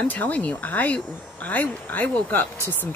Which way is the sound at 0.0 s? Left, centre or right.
Left.